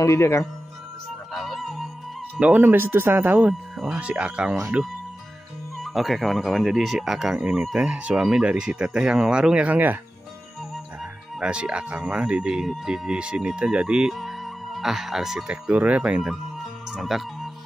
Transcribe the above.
Di dieu, Kang? 1,5 tahun. No, nembe 1,5 tahun. Wah, si Akang mah, duh. Oke kawan-kawan, jadi si Akang ini teh suami dari si Teteh yang warung ya, Kang, ya. Nah, si Akang mah di sini teh jadi arsitektur ya panginten. Mantap.